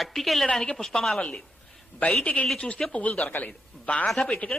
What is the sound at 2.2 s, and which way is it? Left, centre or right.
A woman's voice, left.